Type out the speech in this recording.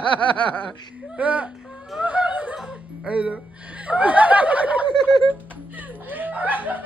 Ayun.